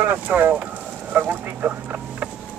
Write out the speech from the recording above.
Estos arbustitos.